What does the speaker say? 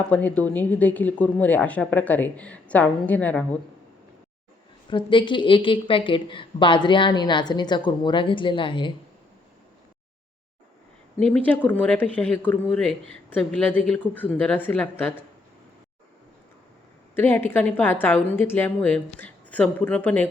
आपण हे दोन्ही देखील कुरमुरे अशा प्रकारे चाळून घेणार आहोत. प्रत्येकी एक एक पॅकेट बाजरी आणि नाचणीचा कुरमुरा घेतलेला आहे. नेहमीच्या कुरमुऱ्यापेक्षा हे कुरमुरे चवीला देखील खूप सुंदर असे लागतात. तर या ठिकाणी पहा, चाळून घेतल्यामुळे संपूर्णपणे.